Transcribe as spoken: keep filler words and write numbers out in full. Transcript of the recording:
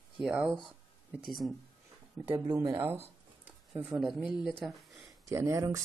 Hier auch, mit diesen, mit der Blumen auch, fünfhundert Milliliter. Die Ernährungs-